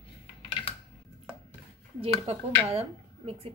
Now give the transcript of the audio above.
జీడిపప్పు బాదం మిక్సీ.